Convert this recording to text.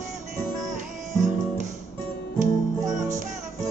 (no speech)